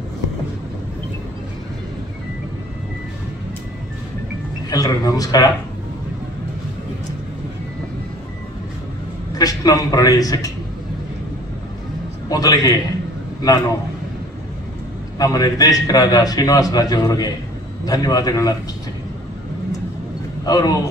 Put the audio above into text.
ಎಲ್ರಿಗೂ ನಮಸ್ಕಾರ. ಕೃಷ್ಣಂ ಪ್ರಣಯ ಸಖಿ. ಮೊದಲಿಗೆ ನಾನು ನಮ್ಮ ನಿರ್ದೇಶಕರಾದ ಶ್ರೀನಿವಾಸ ರಾಜ್ ಅವರಿಗೆ ಧನ್ಯವಾದಗಳನ್ನ ಅರ್ಪಿಸ್ತೀನಿ. ಅವರು.